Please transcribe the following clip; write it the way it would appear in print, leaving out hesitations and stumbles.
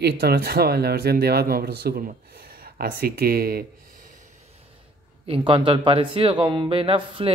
Esto no estaba en la versión de Batman vs Superman. Así que, en cuanto al parecido con Ben Affleck,